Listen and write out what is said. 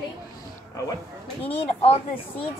What? You need all the seeds.